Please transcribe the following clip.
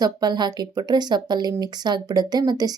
ಸೊಪ್ಪಲ್ಲಿ ಹಾಕಿಟ್ಬಿಟ್ರೆ ಸೊಪ್ಪಲ್ಲಿ ಮಿಕ್ಸ್ ಆಗಿಬಿಡುತ್ತೆ. ಮತ್ತು.